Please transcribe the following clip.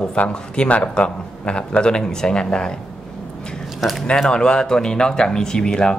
หูฟังที่มากับกล่องนะครับ แล้วตัวนี้ถึงใช้งานได้ แน่นอนว่าตัวนี้นอกจากมีทีวีแล้ว